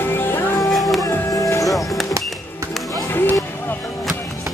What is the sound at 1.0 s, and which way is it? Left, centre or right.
Music, left.